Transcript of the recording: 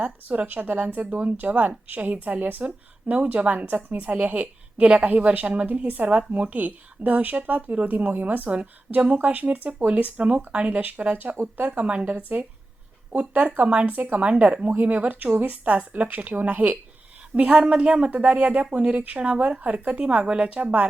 सुरक्षा दलांचे दोन जवान शहीद झाले असून 9 जवान जखमी झाले आहे. गेल्या काही वर्षांमधील ही सर्वात मोठी दहशतवाद विरोधी मोहीम असून जम्मू काश्मीरचे पोलीस प्रमुख आणि लष्कराच्या उत्तर कमांडचे कमांडर मोहिमेवर 24 तास लक्ष ठेवून आहे. बिहारमधल्या मतदार याद्या पुनरीक्षणावर हरकती मागवल्याच्या 12.